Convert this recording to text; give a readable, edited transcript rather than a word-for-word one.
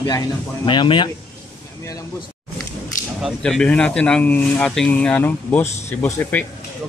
Biyahe lang po. Maya-maya. Maya lang, boss. Interviewin natin ang ating boss, si Boss Epe.